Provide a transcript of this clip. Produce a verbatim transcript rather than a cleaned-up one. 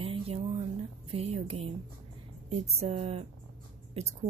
Evangelion video game. It's uh, it's cool.